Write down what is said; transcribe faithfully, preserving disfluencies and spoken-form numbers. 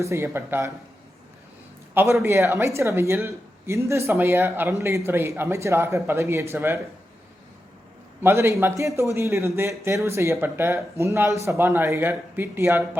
செய்யப்பட்டார். அவருடைய அமைச்சரவையில் இந்து சமய அறநிலையத்துறை அமைச்சராக பதவியேற்றவர் மதுரை மத்திய தொகுதியிலிருந்து தேர்வு செய்யப்பட்ட முன்னாள் சபாநாயகர் பிடிஆர்.